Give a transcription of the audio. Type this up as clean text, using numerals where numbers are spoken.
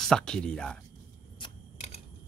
杀起你啦！